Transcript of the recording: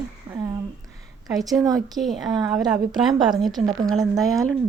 കഴിച്ച് നോക്കി അവരഭിപ്രായം പറഞ്ഞിട്ടുണ്ട്. അപ്പോൾ നിങ്ങൾ എന്തായാലും.